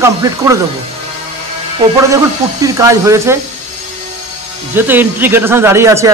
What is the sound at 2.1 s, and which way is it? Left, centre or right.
Speech, centre.